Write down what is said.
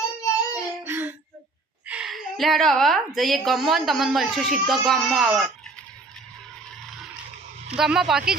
લે હેડો, હવે જઈએ ગામમાં ને તમને મળશું સીધો ગામમાં. હવે ગામમાં પાકી.